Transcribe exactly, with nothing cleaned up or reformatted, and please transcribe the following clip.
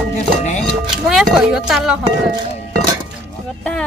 Mua phở vô ta lo hả? Vô ta.